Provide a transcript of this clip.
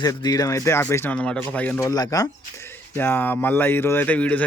అయితే తీయడం అయితే ఆపేసినాం అనమాట ఒక 15 రోజుల దాకా. ఇక మళ్ళీ ఈ రోజు అయితే వీడియోస్.